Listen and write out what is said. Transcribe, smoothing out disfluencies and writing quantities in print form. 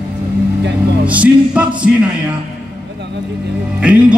新北市内啊，英国。